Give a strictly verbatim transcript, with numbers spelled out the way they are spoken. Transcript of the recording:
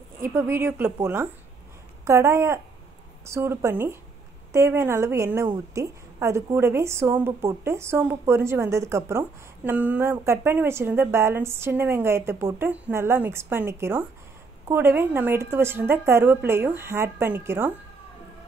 இப்போ வீடியோக்குள்ளே போகலாம். கடாயை சூடு பண்ணி தேவையான அளவு எண்ணெய் ஊற்றி அது கூடவே சோம்பு போட்டு, சோம்பு பொரிஞ்சு வந்ததுக்கப்புறம் நம்ம கட் பண்ணி வச்சுருந்த பேலன்ஸ் சின்ன வெங்காயத்தை போட்டு நல்லா மிக்ஸ் பண்ணிக்கிறோம். கூடவே நம்ம எடுத்து வச்சுருந்த கருவேப்பிலையும் ஆட் பண்ணிக்கிறோம்.